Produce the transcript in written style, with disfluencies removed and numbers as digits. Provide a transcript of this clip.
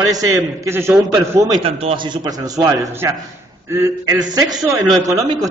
Aparece, qué sé yo, un perfume y están todos así súper sensuales. O sea, el sexo en lo económico.